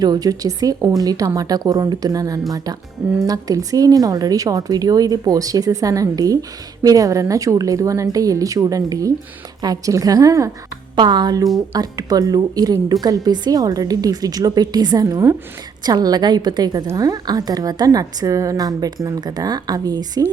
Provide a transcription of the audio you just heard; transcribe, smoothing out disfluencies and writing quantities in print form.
రోజు వచ్చేసి ఓన్లీ టమాటా కూర వండుతున్నాను అనమాట. నాకు తెలిసి నేను already short video ఇది పోస్ట్ చేసేసానండి. మీరు ఎవరన్నా చూడలేదు అని అంటే వెళ్ళి చూడండి. యాక్చువల్గా పాలు, అరటిపళ్ళు ఈ రెండు కలిపేసి ఆల్రెడీ డీ ఫ్రిడ్జ్లో పెట్టేశాను, చల్లగా అయిపోతాయి కదా. ఆ తర్వాత నట్స్ నానబెడుతున్నాను కదా, అవి వేసి.